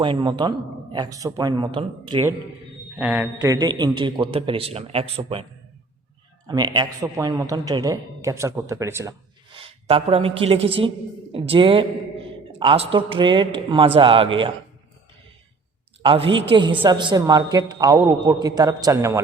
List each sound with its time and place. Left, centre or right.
0.0 s a woman's voice: centre
3.0 s a man's voice: centre; by 5.5 s right
6.5 s a woman's voice: centre
16.0 s a woman's voice: centre